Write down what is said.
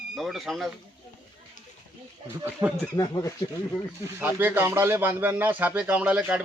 বাবু, একটু সামনে আসুন। সাপে কামড়ালে বাঁধবেন না, সাপে কামড়ালে কাটবেন।